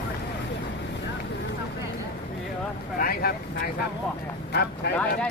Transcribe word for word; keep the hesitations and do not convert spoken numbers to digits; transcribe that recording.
ใช่ครับใช่ครับ ครับใช่ครับ